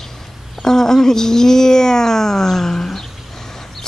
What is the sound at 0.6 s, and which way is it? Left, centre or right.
Speech, centre.